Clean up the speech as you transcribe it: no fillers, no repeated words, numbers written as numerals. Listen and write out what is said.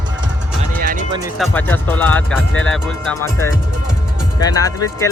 आणि यांनी पण नुसता 50 तोला आज घातलेला आहे, फुल चमकतंय. काय नाचबीच केला.